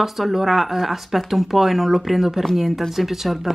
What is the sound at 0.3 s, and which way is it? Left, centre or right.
A woman's voice, centre.